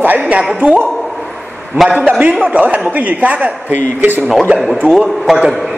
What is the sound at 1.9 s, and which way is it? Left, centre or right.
A man's voice, right.